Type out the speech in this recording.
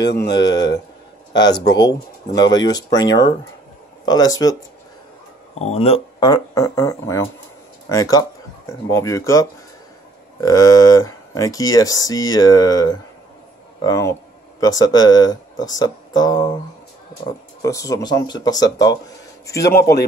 Hasbro, le merveilleux Springer. Par la suite, on a voyons, un cop, un bon vieux cop. Un KFC Perceptor, ça me semble que c'est Perceptor. Excusez-moi pour les